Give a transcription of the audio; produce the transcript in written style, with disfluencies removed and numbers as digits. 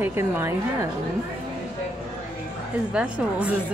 Taking mine home. His vegetables is